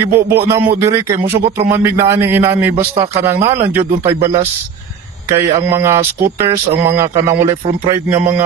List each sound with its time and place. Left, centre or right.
0.0 s speech: centre
2.7 s a man's voice: right
5.5 s speech: centre